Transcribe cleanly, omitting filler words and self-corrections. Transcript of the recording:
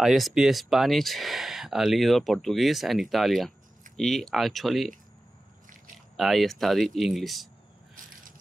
I speak Spanish, a little Portuguese and Italian. Y actually I study English.